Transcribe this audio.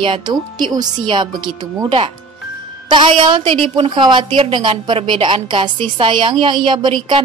Piatu di usia begitu muda. Tak ayal, Teddy pun khawatir dengan perbedaan kasih sayang yang ia berikan.